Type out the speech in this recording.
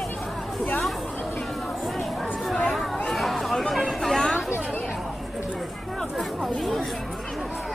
行。行。